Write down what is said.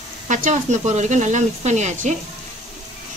பச்சை வாசனை போகிற வரைக்கும் நல்லா மிக்ஸ் பண்ணியாச்சு.